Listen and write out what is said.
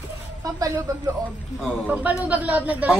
Pampalubag loob. Oo. Pampalubag loob nagdala.